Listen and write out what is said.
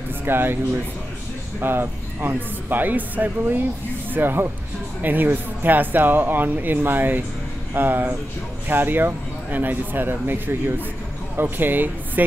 This guy who was on spice, I believe. So, and he was passed out in my patio, and I just had to make sure he was okay, safe.